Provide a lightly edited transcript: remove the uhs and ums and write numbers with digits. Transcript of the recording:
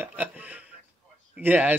Yeah,